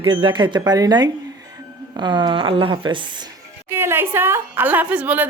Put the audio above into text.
দেখাইতে পারি নাই। আল্লাহ হাফেজ। ওকে লাইসা, আল্লাহ হাফেজ বলে।